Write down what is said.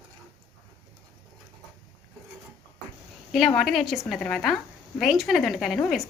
ఇలా water add చేసుకున్న తర్వాత వేయించుకున్న దొండకాయలను వేసుకోవాలి.